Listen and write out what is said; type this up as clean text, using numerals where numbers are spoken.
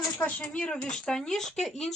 Кашемірові штанішки.